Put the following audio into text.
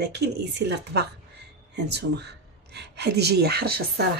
لكن ايسي الرطبة هانتوما هذه جاية حرشه الصراحة.